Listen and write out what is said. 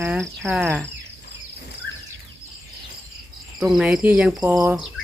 ถ้า ตรงไหนที่ยังพอ